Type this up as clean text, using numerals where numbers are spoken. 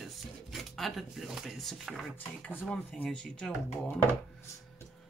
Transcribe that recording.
Just add a little bit of security, because one thing is you don't want.